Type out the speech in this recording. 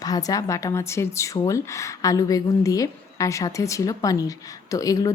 ভাজা, বাটা মাছের ঝোল, আলু বেগুন দিয়ে, আর সাথে ছিল পনির। তো এগুলো।